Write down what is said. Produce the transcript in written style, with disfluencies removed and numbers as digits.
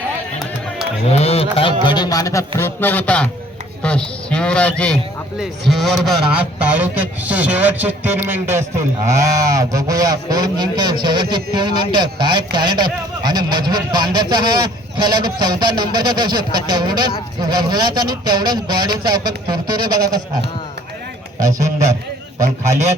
हो, काय गडी मारण्याचा प्रयत्न होता तो शिवराजे श्रीवर्धन आज तालुक्यात. शेवटची 3 मिनिटे असतील. हा, बघूया कोण जिंकेल. शेवटची 3 मिनिटं. काय टॅलेंट आणि मजबूत बांधाचा हा खेळाडू 14 नंबरच्या दर्शक का तेवढ्याच वजनाचा आणि तेवढ्याच बॉडीचा आपण तुरतुरे बघा कसा, काय सुंदर, पण खाली.